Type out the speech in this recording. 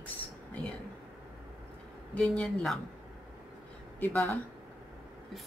Ayan. Ganyan lang. Diba?